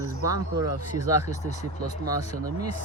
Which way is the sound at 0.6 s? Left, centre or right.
Right.